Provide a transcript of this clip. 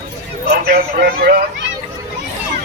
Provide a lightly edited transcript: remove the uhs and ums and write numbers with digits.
अवघ्या थोड्याच वेळात.